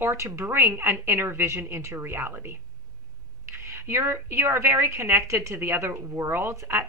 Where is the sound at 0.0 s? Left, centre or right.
Right.